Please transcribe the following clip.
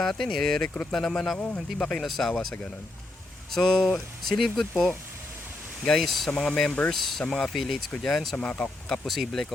Atin, i-recruit na naman ako. Hindi ba kayo nasawa sa ganun? So, si LiveGood po, guys, sa mga members, sa mga affiliates ko dyan, sa mga kaposible ko.